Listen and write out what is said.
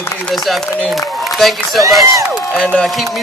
With you this afternoon. Thank you so much, and keep